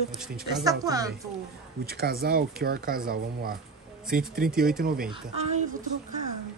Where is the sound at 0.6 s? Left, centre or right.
Centre.